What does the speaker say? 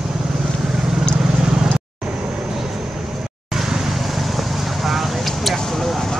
អានេះធ្លាក់ទៅលើអា។